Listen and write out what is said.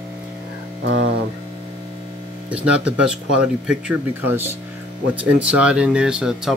It's not the best quality picture because what's inside in there is a